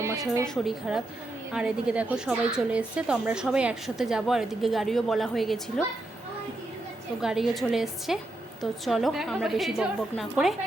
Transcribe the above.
মশাইয়েরও শরীর খারাপ। আর এদিকে দেখো সবাই চলে এসছে, তো আমরা সবাই একসাথে যাব। আর এদিকে গাড়িও বলা হয়ে গেছিলো, তো গাড়িও চলে এসছে। তো চলো আমরা বেশি বক বক না করে।